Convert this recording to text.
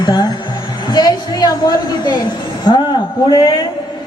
जय श्री अमोल गीते. हा, पुढे.